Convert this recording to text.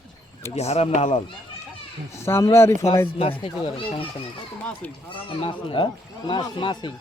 এই কি হারাম না হালাল? চামড়া আরই ফলাই। মাছ খাইতে পারেন, সমস্যা নেই। মাছ না, মাছ মাছই।